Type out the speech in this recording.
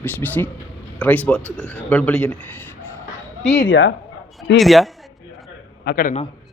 ಬಿಸಿ ಬಿಸಿ rice Baat ಬೆಳಗ್ಗೆನೆ. Tea ಇದೆಯಾ? Tea ಇದೆಯಾ? ಆ ಕಡೆನಾ?